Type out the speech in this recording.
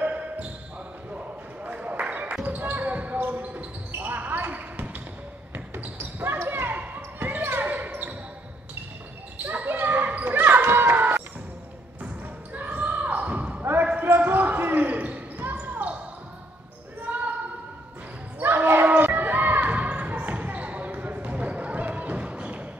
Ekstra rzuci!